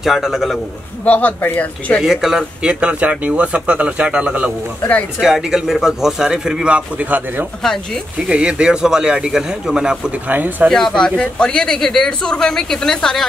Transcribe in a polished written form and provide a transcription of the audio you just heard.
Chart अलग अलग होगा। बहुत बढ़िया। ठीक है, एक कलर चार्ट नहीं हुआ, सबका कलर चार्ट अलग अलग होगा। इसके आर्टिकल मेरे पास बहुत सारे, फिर भी मैं आपको दिखा दे रहा हूँ। हाँ जी। ठीक है, ये 150 वाले आर्टिकल हैं जो मैंने आपको दिखाए हैं सारे। क्या बात है। और ये देखिए 150 रुपए में कितने सारे।